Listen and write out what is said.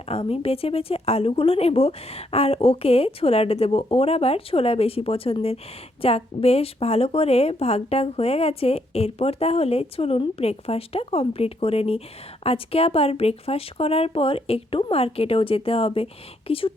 আমি বেছে বেছে আলুগুলো নেব আর ওকে ছোলাটা দেবো, ওর আবার ছোলা বেশি পছন্দের। যাক, বেশ ভালো করে ভাগটাগ হয়ে গেছে। এরপর তাহলে চলুন ব্রেকফাস্টটা কমপ্লিট করে নিই। আজকে আবার ব্রেকফাস্ট করার পর একটু মার্কেটেও যেতে হবে, কিছু।